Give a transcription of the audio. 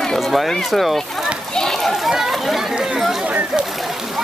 Goes by himself.